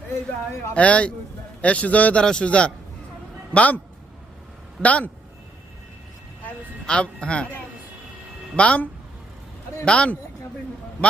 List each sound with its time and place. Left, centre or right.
0.7 s speech: left
2.2 s speech: centre
4.8 s speech: left
6.8 s speech: centre
8.5 s speech: left